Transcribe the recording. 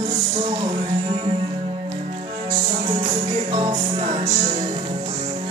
Story, something to get off my chest.